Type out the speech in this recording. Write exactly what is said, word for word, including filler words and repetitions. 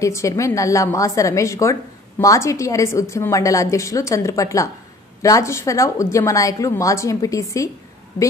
Chairman నల్లా మాస రమేష్ గౌడ్, మాజీ టీఆర్ఎస్ ఉద్యమ మండల అధ్యక్షులు చంద్రపట్ల రాజేశ్వరరావు, ఉద్యమ నాయకులు మాజీ ఎంపీటీసీ.